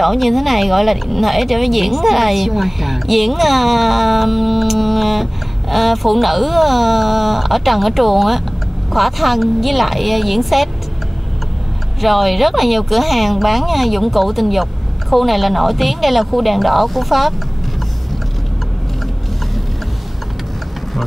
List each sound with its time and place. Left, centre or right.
0.0 s speech: centre
12.0 s speech: centre